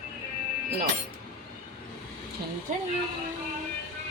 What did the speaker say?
ನೋಡಿ.